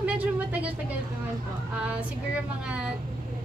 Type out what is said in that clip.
Medyo matagal-tagal pa man po. Siguro mga